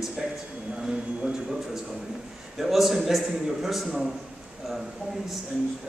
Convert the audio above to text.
Respect. I mean, you want to work for this company. They're also investing in your personal hobbies and